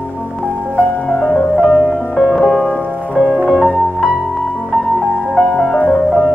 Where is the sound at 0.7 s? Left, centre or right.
Left.